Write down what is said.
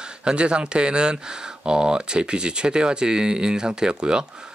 현재 상태는 JPG 최대 화질인 상태였고요.